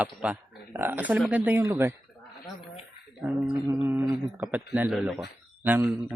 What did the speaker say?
Pa. Actually maganda yung lugar. Ang kapatid ng lolo ko. Ng